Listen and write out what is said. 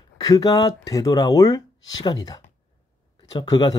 그가 되돌아올 시간이다. 그쵸? 그가.